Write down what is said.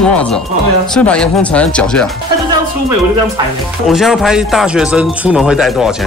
袜子哦，对啊，所以把洋葱踩在脚下。他就这样出门，我就这样踩。我现在要拍大学生出门会带多少钱？